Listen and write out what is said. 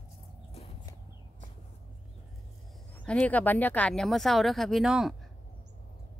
อันนี้ก็บรรยากาศยามมื้อเช้าเด้อค่ะพี่น้อง